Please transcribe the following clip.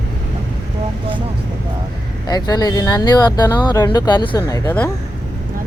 పోగానే వస్తుంది బాగా. యాక్చువల్లీ ఇది నందివర్ధనం రెండు కలిసి ఉన్నాయి కదా.